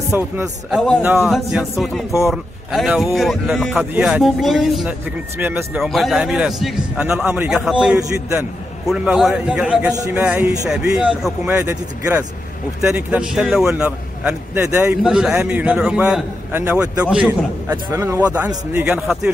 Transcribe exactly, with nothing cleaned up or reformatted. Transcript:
الصوت نس عندنا سيان الصوت مقورن انه القضية هذه تلكم تسميه مس العمال العاملات ان الأمر خطير جدا، كل ما هو اجتماعي شعبي الحكومة هذه تكراس، وبالتالي كنا نتلاولنا ان نتنادى كل العاملين والعمال انه الدوكين اتفهم الوضع اللي كان خطير.